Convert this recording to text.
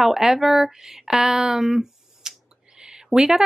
However, we got